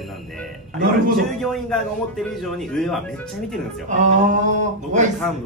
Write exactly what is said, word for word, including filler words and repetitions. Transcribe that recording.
なんで、なるほど。従業員側が思ってる以上に上はめっちゃ見てるんですよ。あー、僕ら幹部。